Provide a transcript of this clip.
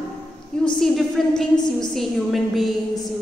You see different things, you see human beings, you